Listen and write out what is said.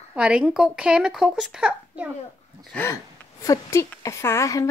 Var det ikke en god kage med kokos på? Jo. Fordi at far han